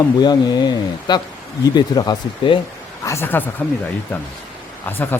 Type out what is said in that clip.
모양에 딱 입에 들어갔을 때 아삭아삭합니다. 일단은 아삭아삭.